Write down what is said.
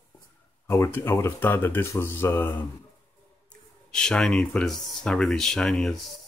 I would have thought that this was shiny, but it's not really shiny. It's